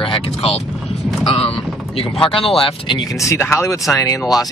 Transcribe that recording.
The heck it's called. You can park on the left and you can see the Hollywood sign and the Los